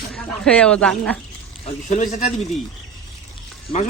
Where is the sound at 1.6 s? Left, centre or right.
Left.